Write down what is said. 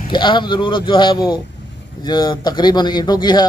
कि अहम ज़रूरत जो है वो तकरीबन ईंटों की है।